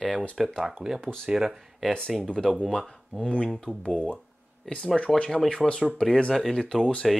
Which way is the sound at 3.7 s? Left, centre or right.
Left.